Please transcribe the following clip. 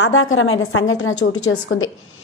బాధాకరమైన సంఘటన చోటు చేసుకుంది.